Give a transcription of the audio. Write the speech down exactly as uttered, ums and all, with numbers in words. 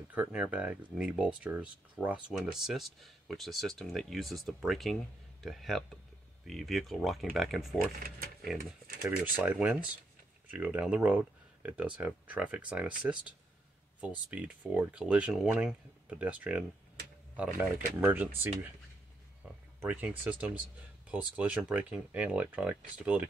Curtain airbags, knee bolsters, crosswind assist, which is a system that uses the braking to help the vehicle rocking back and forth in heavier side winds. As you go down the road, it does have traffic sign assist, full speed forward collision warning, pedestrian automatic emergency braking systems, post-collision braking, and electronic stability.